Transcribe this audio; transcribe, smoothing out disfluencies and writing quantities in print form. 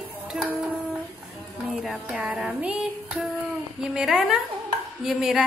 मिट्ठू, मेरा प्यारा मिट्ठू, ये मेरा है ना, ये मेरा।